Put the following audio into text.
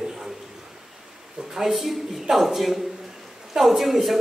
红旗，就开始伫斗争，斗争是啥物？